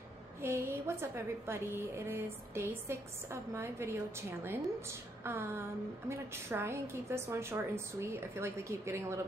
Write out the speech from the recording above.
Hey, what's up everybody? It is day 6 of my video challenge. I'm gonna try and keep this one short and sweet. I feel like they keep getting a little